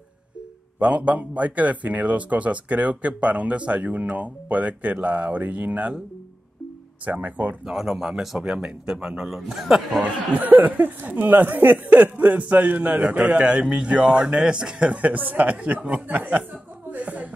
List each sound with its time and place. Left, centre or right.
0.7 s a man's voice: right
7.1 s speech: right
7.7 s speech: centre
10.3 s speech: right; by 15.0 s centre
15.0 s speech: right
16.9 s music: right